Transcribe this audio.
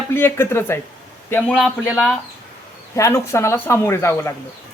आपली एकत्रच आहेत, त्यामुळं आपल्याला ह्या नुकसानाला सामोरे जावं लागलं.